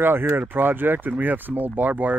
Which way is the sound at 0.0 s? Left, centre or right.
Right.